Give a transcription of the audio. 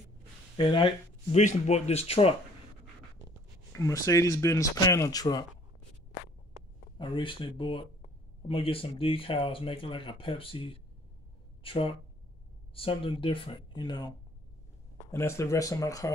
And I recently bought this truck, Mercedes-Benz panel truck. I recently bought. I'm gonna get some decals, make it like a Pepsi truck, something different, you know. And that's the rest of my car.